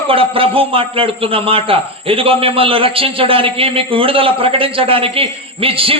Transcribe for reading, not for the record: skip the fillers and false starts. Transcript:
కూడా ప్రభు మాట్లాడుతున్న మాట, ఇదిగో మిమ్మల్ని రక్షించడానికి, మీకు విడుదల ప్రకటించడానికి, మీ జీవితం.